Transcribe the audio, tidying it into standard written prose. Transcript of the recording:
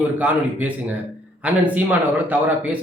ஒரு காணொலி பேசுங்க. அண்ணன் சீமான் அவர்களை தவறாக பேச.